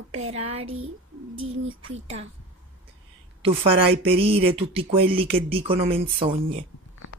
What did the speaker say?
Operai d'iniquità. Tu farai perire tutti quelli che dicono menzogne.